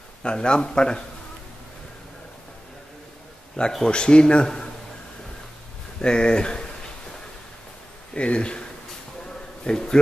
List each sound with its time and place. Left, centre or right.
0.2 s speech: left
3.8 s speech: left
5.9 s speech: left
8.1 s speech: left
9.7 s speech: centre